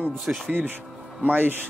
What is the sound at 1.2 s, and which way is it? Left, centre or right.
Speech, right.